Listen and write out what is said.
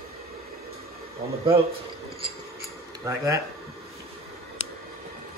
On the bolt, like that.